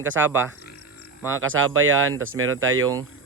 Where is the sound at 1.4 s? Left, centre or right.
Right.